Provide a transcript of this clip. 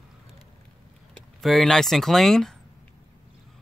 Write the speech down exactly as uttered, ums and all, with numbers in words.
Very nice and clean.